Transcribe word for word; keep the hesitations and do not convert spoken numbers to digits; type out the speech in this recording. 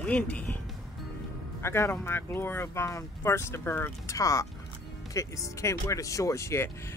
Windy. I got on my Gloria Von Furstenberg top. Can't, can't wear the shorts yet.